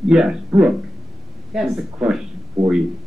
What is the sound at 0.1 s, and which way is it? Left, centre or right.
Speech, centre.